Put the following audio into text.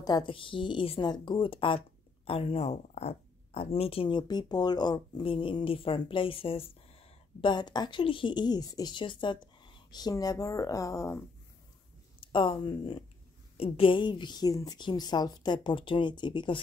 That he is not good at, I don't know, at meeting new people or being in different places. But actually he is. It's just that he never gave himself the opportunity, because